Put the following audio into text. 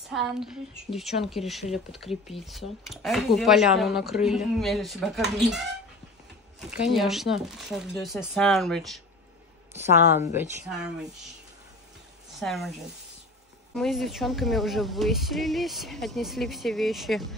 Сэндвич. Девчонки решили подкрепиться. Такую поляну накрыли. Умели себя кормить. Конечно. Сейчас буду себе сэндвич. Сэндвич. Сэндвич. Sandwiches. Мы с девчонками уже выселились, отнесли все вещи.